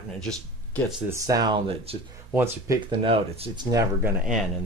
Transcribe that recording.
And it just gets this sound that just, once you pick the note, it's never going to end. And